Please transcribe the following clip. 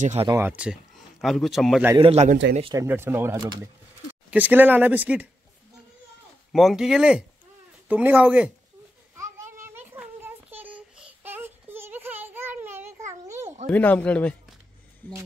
खाता हूँ हाथ से। अभी कुछ चम्मच लाई उन्हें लगन चाहिए स्टैंडर्ड से नवराजों के लिए। किसके लिए लाना है बिस्किट? मोंकी के लिए? तुम नहीं खाओगे? अरे मैं भी खाऊंगी, ये भी खाएगा और मैं भी खाऊंगी। अभी नामकरण में।